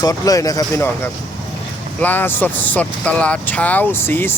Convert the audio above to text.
สดเลยนะครับพี่น้องครับ ปลาสดสดตลาดเช้าศรี